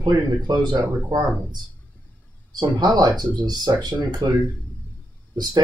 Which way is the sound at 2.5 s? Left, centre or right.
Right.